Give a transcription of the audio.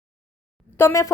તો મેં.